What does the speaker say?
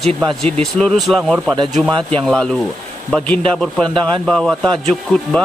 Masjid-masjid di seluruh Selangor pada Jumaat yang lalu. Baginda berpandangan bahawa tajuk khutbah